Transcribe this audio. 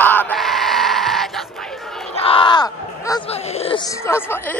Das war ich wieder! Das war ich! Das war ich!